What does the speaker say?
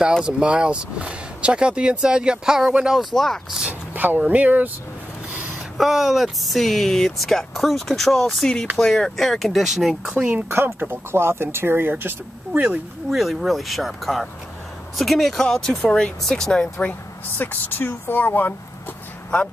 Thousand miles. Check out the inside. You got power windows, locks, power mirrors. Let's see. It's got cruise control, CD player, air conditioning, clean, comfortable cloth interior. Just a really, really, really sharp car. So give me a call, 248-693-6241. I'm